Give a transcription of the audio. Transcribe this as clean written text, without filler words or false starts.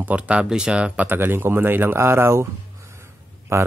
Komportable siya. Patagalin ko muna ilang araw para